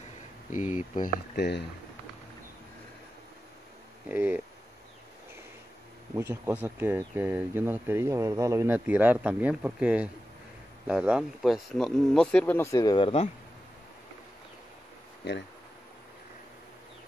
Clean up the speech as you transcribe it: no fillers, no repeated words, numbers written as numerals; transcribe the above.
Y pues muchas cosas que yo no las quería, ¿verdad? Lo vine a tirar también porque la verdad, pues no sirve, no sirve, ¿verdad? Miren.